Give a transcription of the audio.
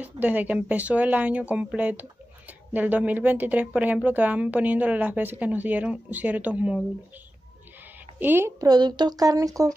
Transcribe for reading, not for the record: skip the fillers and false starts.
Desde que empezó el año completo del 2023, por ejemplo, que van poniéndole las veces que nos dieron ciertos módulos. Y productos cárnicos.